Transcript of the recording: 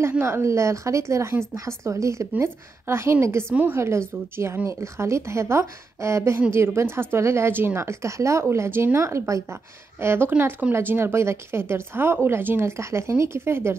لهنا الخليط اللي راح نحصلوا عليه البنات راح نقسموه على زوج، يعني الخليط هذا باه نديرو باه نحصلوا على العجينة الكحله والعجينه البيضاء. دوك نعطيكم العجينة البيضاء كيفاه درتها والعجينه الكحله ثاني كيفاه درتها.